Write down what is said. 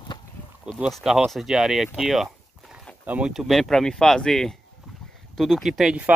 Com duas carroças de areia aqui, ó. Tá muito bem pra mim fazer tudo o que tem de fazer.